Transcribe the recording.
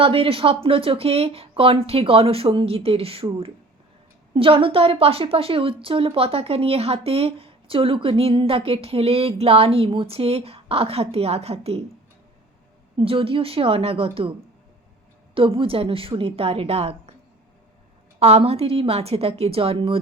বিপ্লবের স্বপ্ন চোখে, কণ্ঠে গণসঙ্গীতের সুর। জনতার পাশে পাশে উজ্জ্বল পতাকা নিয়ে হাতে চলুক নিন্দাকে ঠেলে, গ্লানি মুছে আঘাতে আঘাতে। যদিও সে অনাগত, তবু যেন শুনি তার ডাক, আমাদেরই মাঝে তাকে জন্ম।